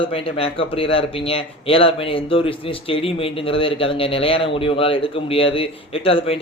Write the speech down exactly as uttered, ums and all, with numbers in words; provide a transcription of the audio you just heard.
Point makeup பிரியராக இருப்பீங்க. ஏழாவது point எந்த ஒரு விஷயத்தையும் ஸ்டெடி மைண்டுங்கிறதே இருக்காதுங்க. நிலையான முடிவு உங்களால் எடுக்க முடியாது. எட்டாவது பாயிண்ட்.